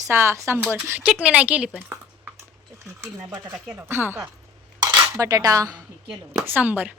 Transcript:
सांबर चटणी नाही केली पण. चटणी केली नाही, बटाटा केला होता. हा. का? बटाटा. हे केलं होतं. सांबर.